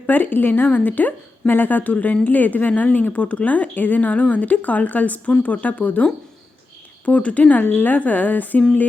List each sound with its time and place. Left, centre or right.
0.1 s speech: left